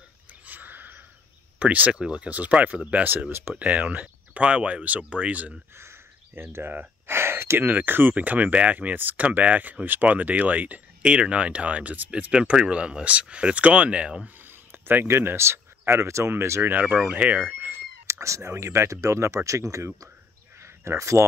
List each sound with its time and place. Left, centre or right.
0.5 s a sound: right
1.6 s speech: right
5.8 s a sound: right
7.6 s speech: right
14.2 s speech: right
17.1 s speech: right
17.5 s chicken: right
18.0 s speech: right
20.6 s speech: right